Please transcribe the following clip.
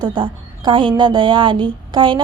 होता. काहींना दया आली, काहींना.